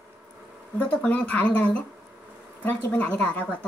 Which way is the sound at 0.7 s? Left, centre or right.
Centre.